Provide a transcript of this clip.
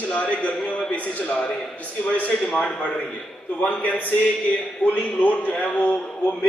चला रहे, गर्मियों में एसी चला रहे हैं, जिसकी वजह से डिमांड बढ़ रही है। तो one can say कि कूलिंग लोड जो है वो।